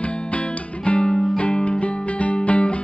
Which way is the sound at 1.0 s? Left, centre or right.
Left.